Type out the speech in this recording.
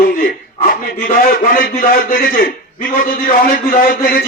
দিয়ে আপনি বিধায়ক, অনেক বিধায়ক দেখেছেন, বিগত দিনে অনেক বিধায়ক দেখেছি।